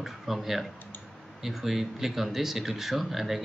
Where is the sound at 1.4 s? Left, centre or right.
Centre.